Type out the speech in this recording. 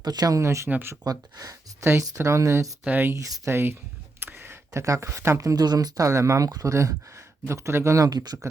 Pociągnąć na przykład z tej strony, z tej, z tej. Tak jak w tamtym dużym stole mam, do którego nogi